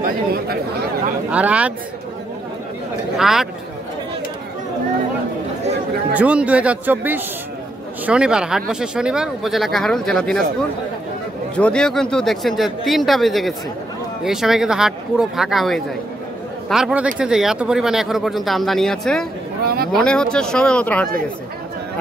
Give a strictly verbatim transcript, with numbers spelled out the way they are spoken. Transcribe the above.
আর আজ আট জুন দুই হাজার চব্বিশ শনিবার, হাট বসে শনিবার, উপজেলা কাহারোল, জেলা দিনাজপুর। যদিও কিন্তু দেখছেন যে তিনটা বেজে গেছে, এই সময় কিন্তু হাট পুরো ফাঁকা হয়ে যায়। তারপরে দেখছেন যে এত পরিমাণে এখনো পর্যন্ত আমদানি আছে, মনে হচ্ছে সবে মাত্র হাট লেগেছে।